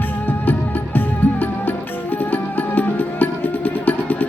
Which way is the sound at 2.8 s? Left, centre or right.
Left.